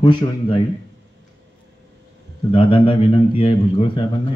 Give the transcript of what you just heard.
खुश होऊन जाईल. तर दादांना विनंती आहे, भुजबळ साहेबांना.